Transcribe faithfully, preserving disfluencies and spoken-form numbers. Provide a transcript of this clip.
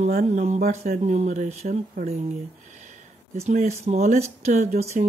One numbers and numeration पढ़ेंगे। इसमें smallest जो।